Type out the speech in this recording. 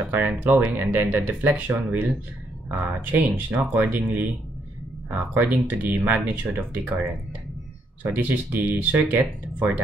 The current flowing, and then the deflection will change, no, accordingly, according to the magnitude of the current. So this is the circuit for the